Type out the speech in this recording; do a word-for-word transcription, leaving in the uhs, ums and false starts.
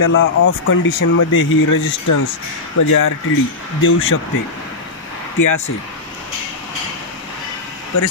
आपल्याला ऑफ कंडिशनमध्ये ही रेजिस्टन्स म्हणजे R T D देऊ शकते. ती असे.